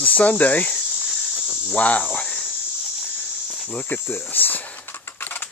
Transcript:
Sunday. Wow. Look at this.